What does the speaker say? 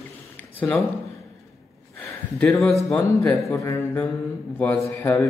So now there was one referendum was held.